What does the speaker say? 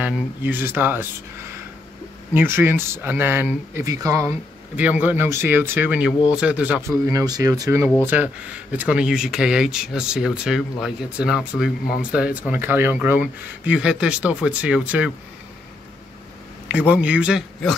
Uses that as nutrients. And then if you haven't got no CO2 in your water, there's absolutely no CO2 in the water, it's going to use your KH as CO2. Like, it's an absolute monster. It's going to carry on growing. If you hit this stuff with CO2, it won't use it.